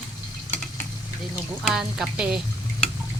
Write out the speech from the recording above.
Dinuguan, kape.